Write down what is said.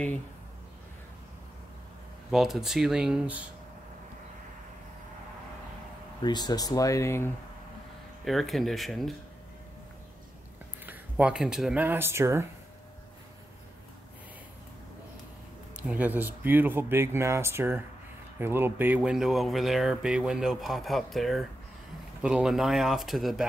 Vaulted ceilings, recessed lighting, air conditioned. Walk into the master. We got this beautiful big master, a little bay window over there, bay window pop out there, little lanai off to the back.